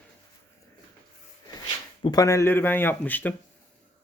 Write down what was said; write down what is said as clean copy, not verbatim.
Bu panelleri ben yapmıştım.